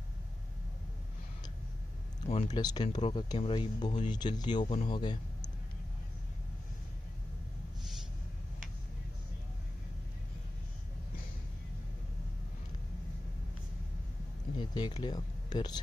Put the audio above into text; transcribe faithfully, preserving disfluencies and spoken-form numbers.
One plus ten pro का camera ये बहुत ही जल्दी ओपन हो गया। ये देख ले आप फिर से।